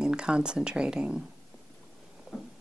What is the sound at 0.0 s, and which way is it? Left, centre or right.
Speech, centre.